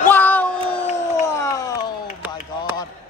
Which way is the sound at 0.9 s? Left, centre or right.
Left.